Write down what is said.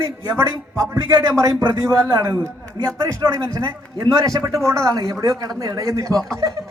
എവിടെയും പബ്ലിക്കായിട്ട് ഞാൻ പറയും പ്രദീപാലാണ്. നീ അത്ര ഇഷ്ടമാണ് ഈ മനുഷ്യനെ. എന്നോ രക്ഷപ്പെട്ടു പോകേണ്ടതാണ്, എവിടെയോ കിടന്ന് ഇടയുന്നിപ്പോ.